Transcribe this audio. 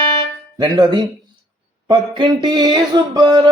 రెండోది పక్కింటి సుబ్బారావు.